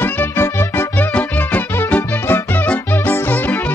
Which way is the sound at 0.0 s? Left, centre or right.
Left.